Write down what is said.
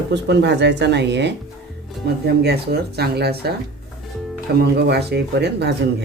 खरपूस पण भाजायचा नाही आहे, मध्यम गॅसवर चांगला असा खमंग वास येईपर्यंत भाजून घ्या.